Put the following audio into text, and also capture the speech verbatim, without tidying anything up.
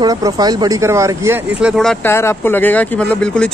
थोड़ा प्रोफाइल बड़ी करवा रखी है, इसलिए थोड़ा टायर आपको लगेगा कि मतलब बिल्कुल ही।